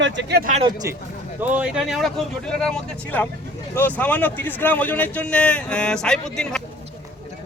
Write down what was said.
হচ্ছে, কে থার্ড হচ্ছে। তো এটা নিয়ে আমরা খুব জটিলতার মধ্যে ছিলাম। তো সামান্য 30 গ্রাম ওজনের জন্য সাইফুদ্দিন।